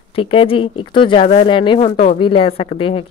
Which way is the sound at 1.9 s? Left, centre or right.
Left.